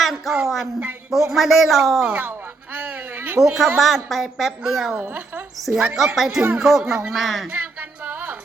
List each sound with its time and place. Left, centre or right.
0.0 s speech: centre
2.7 s a man's voice: right
3.4 s speech: centre
4.9 s speech: right
5.5 s speech: centre
7.5 s music: right